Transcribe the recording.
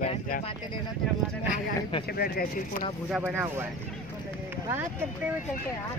बातें लेना तो बीच में आगे आगे पीछे बैठ गए, फिर कोना भूजा बना हुआ है, बात करते हुए चलते हैं।